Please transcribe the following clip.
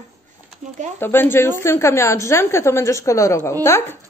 Mogę? To będzie Justynka miała drzemkę, to będziesz kolorował, tak?